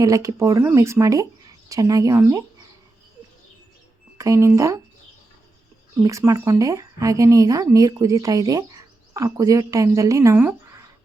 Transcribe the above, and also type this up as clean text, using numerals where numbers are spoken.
ಏಲಕ್ಕಿ ಪೌಡ್ರನ್ನು ಮಿಕ್ಸ್ ಮಾಡಿ ಚೆನ್ನಾಗಿ ಒಮ್ಮೆ ಕೈನಿಂದ ಮಿಕ್ಸ್ ಮಾಡಿಕೊಂಡೆ. ಹಾಗೆಯೇ ಈಗ ನೀರು ಕುದೀತಾ ಇದೆ. ಆ ಕುದಿಯೋ ಟೈಮ್ದಲ್ಲಿ ನಾವು.